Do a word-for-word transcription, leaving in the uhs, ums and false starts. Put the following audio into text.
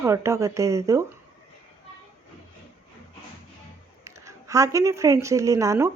ಹೊರಟೋಗುತ್ತೆ ಇದು. ಹಾಗೆಯೇ ಫ್ರೆಂಡ್ಸ್, ಇಲ್ಲಿ ನಾನು.